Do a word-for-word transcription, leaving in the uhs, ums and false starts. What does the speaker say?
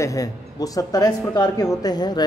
हैं वो सत्तर एस प्रकार के होते हैं।